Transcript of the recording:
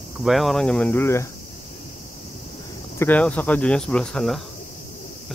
Kebayang orang zaman dulu ya. Itu kayak Osaka-jo-nya sebelah sana.